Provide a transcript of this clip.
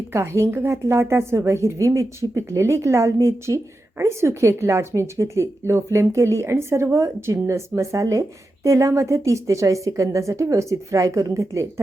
इतका हिंग घातला, त्याचबरोबर हिरवी मिरची, पिकलेली एक लाल मिरची आणि सुकी एक लाल मिरची घेतली. लो फ्लेम केली आणि सर्व जिन्नस मसाले तेलामध्ये 30 ते 40 सेकंदासाठी व्यवस्थित फ्राय करून घेतले.